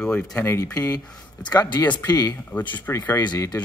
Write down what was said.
of 1080p. It's got DSP, which is pretty crazy.